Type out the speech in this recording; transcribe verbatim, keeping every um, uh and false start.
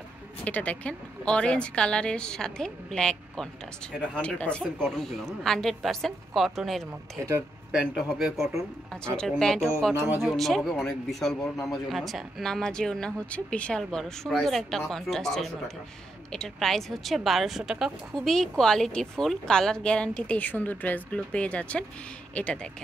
এটা দেখেন, অরেঞ্জ কালারের সাথে ব্ল্যাক কন্ট্রাস্ট। এটা hundred percent cotton কিলাম, hundred percent কটনের মধ্যে। এটার প্যান্টটা হবে কটন। আচ্ছা, এটার প্যান্টও কটন হচ্ছে, নামাজি ওড়না হবে অনেক বিশাল বড় নামাজি ওড়না। আচ্ছা, নামাজি ওড়না হচ্ছে বিশাল বড়, সুন্দর একটা কন্ট্রাস্টের মধ্যে। এটার প্রাইস হচ্ছে বারোশো টাকা। খুবই কোয়ালিটিফুল, কালার গ্যারান্টিতে এই সুন্দর ড্রেসগুলো পেয়ে যাচ্ছেন। এটা দেখেন।